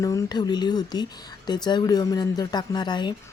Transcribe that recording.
बनवून ठेवलेली होती, त्याचा व्हिडिओ मी नंतर टाकणार आहे.